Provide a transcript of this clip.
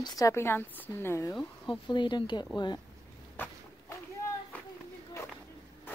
I'm stepping on snow. Hopefully I don't get wet.